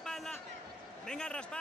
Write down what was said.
Espalda. Venga, el raspall.